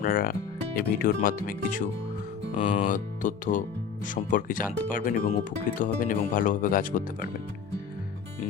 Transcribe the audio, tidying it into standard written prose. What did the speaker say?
আপনারা এই ভিডিওর মাধ্যমে কিছু তথ্য সম্পর্কে জানতে পারবেন এবং উপকৃত হবেন এবং ভালোভাবে কাজ করতে পারবেন।